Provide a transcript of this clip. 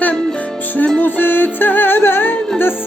Przy muzyce będę.